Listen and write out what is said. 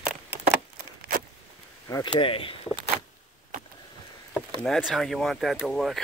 Okay. And that's how you want that to look.